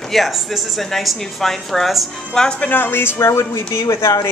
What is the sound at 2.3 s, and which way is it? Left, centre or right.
Speech, centre.